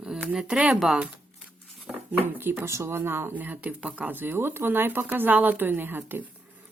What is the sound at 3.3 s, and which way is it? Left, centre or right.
Speech, right.